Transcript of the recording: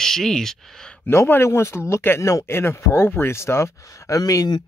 Sheesh. Nobody wants to look at no inappropriate stuff. I mean,